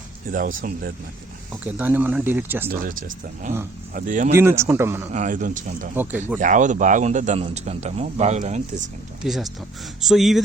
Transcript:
ఇది అవసరం లేదు నాకు. ఓకే, దాన్ని మనం డిలీట్ చేస్తాం. డిలీట్ చేస్తాము. అది ఏమంటే దీన్ని ఉంచుకుంటాం మనం. ఇది ఉంచుకుంటాము. Okay, good. యావది బాగుండే దాన్ని ఉంచుకుంటాము, బాగలేని తీసుకుంటాం. తీసేస్తాం. సో ఈ విధంగా.